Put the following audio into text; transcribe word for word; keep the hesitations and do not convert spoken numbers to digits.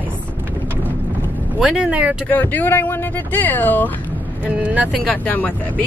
Went in there to go do what I wanted to do, and nothing got done with it.